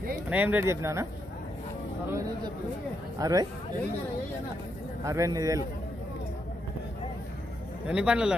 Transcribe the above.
అన్న ఏం రేట్ చెప్పినా? 68,000. ఎన్ని పనులు?